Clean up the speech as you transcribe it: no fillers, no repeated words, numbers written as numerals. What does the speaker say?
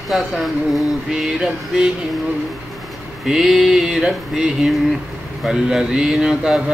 اختصموا في ربهم فالذين كفروا.